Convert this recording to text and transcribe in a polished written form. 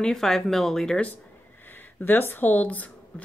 25 milliliters. This holds